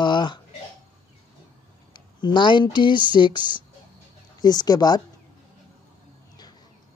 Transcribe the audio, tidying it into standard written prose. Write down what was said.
96, इसके बाद।